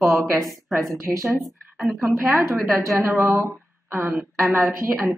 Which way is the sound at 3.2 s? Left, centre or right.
Right.